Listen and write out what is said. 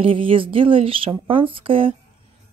Оливье сделали, шампанское.